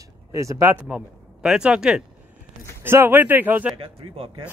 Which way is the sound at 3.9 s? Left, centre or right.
Right.